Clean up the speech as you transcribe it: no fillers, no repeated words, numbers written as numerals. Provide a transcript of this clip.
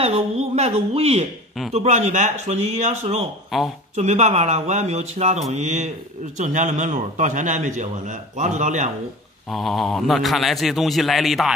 卖个武艺，都不让你买，说你阴阳师容。哦，这没办法了，我也没有其他东西挣钱的门路，到现在还没结婚呢，光知道练武。哦，那看来这东西来历大。